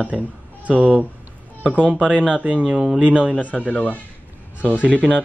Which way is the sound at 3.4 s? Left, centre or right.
Left.